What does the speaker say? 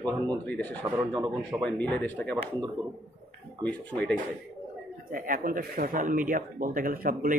প্রধানমন্ত্রী, দেশের সাধারণ জনগণ সবাই মিলে দেশটাকে আবার সুন্দর করুক, আমি সবসময় এটাই চাই। আচ্ছা, এখন তো সোশ্যাল মিডিয়া বলতে গেলে সবগুলোই।